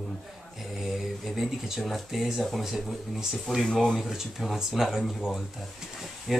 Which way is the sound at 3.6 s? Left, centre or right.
Centre.